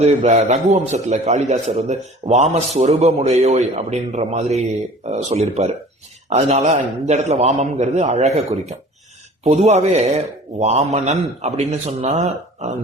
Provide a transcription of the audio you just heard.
ரகுவம்சத்துல காளிதாசர் வந்து வாமஸ்வரூபமுடையோய் அப்படின்ற மாதிரி சொல்லியிருப்பாரு. அதனால இந்த இடத்துல வாமம்ங்கிறது அழக குறிக்கும். பொதுவாவே வாமனன் அப்படின்னு சொன்னா